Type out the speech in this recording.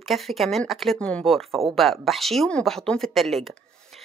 تكفي كمان أكلة ممبار، فبحشيهم وبحطهم في التلاجة.